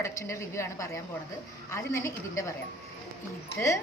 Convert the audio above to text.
പ്രൊഡക്റ്റിന്റെ review ആണ് പറയാൻ പോണത്. ആദ്യം തന്നെ ഇതിന്റെ പറയാം. ഇത്